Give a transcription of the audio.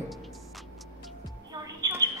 Your recharge.